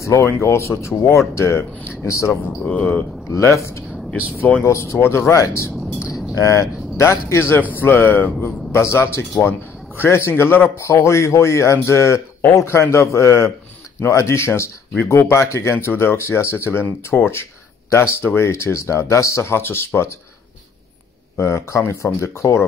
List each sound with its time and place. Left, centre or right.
0.0 s a man's voice: left
2.6 s speech: centre
3.3 s speech: left
5.3 s a man's voice: left
21.4 s a man's voice: left